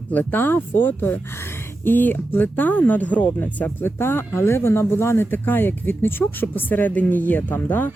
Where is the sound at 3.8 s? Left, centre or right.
Left.